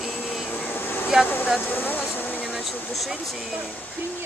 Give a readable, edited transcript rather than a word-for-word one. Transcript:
И я когда отвернулась, он меня начал душить и.